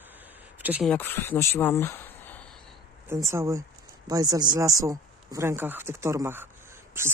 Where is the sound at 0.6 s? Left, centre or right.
Centre.